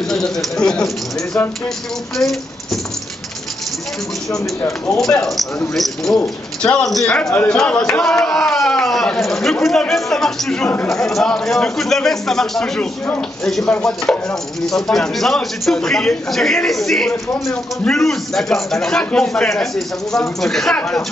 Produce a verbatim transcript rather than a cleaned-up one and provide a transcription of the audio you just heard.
Les entrées, s'il vous plaît. Distribution des cartes. Bon, Robert. Ciao Abdi. Ciao. Ah, le coup de la veste, ça marche toujours. Le coup de la veste, ça marche toujours. J'ai pas le droit de. Alors, vous me laissez pas. Non, j'ai tout pris. J'ai rien laissé. Mulhouse, tu craques, mon frère. Ça vous va? Tu craques.